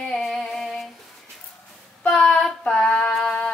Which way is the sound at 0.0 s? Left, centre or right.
Centre.